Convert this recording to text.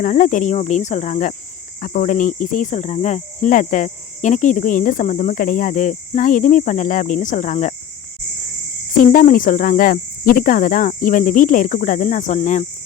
நல்லா தெரியும் அப்படின்னு சொல்கிறாங்க. அப்போ உடனே இசை சொல்கிறாங்க, இல்லை அத்தை, எனக்கு இதுக்கும் எந்த சம்மந்தமும் கிடையாது, நான் எதுவுமே பண்ணலை அப்படின்னு சொல்கிறாங்க. சிந்தாமணி சொல்கிறாங்க, இதுக்காக தான் இவன் இந்த வீட்டில் இருக்கக்கூடாதுன்னு நான் சொன்னேன்.